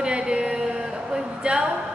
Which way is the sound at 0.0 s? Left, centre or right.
Right.